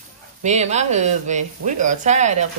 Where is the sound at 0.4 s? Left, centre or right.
Centre.